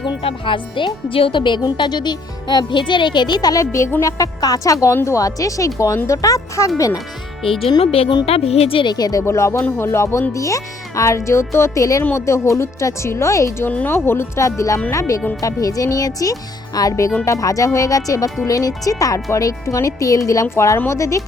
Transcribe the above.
বেগুনটা ভাজতে, যেহেতু বেগুনটা যদি ভেজে রেখে দিই তাহলে বেগুনে একটা কাঁচা গন্ধ আছে, সেই গন্ধটা থাকবে না। এই জন্য বেগুনটা ভেজে রেখে দেবো লবণ দিয়ে। আর যেহেতু তেলের মধ্যে হলুদটা ছিল এই জন্য হলুদটা দিলাম না, বেগুনটা ভেজে নিয়েছি। আর বেগুনটা ভাজা হয়ে গেছে, এবার তুলে নিচ্ছি। তারপরে একটুখানি তেল দিলাম কড়ার মধ্যে দিয়ে।